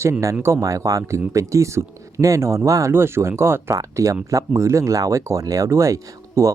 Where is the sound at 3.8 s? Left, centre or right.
Right.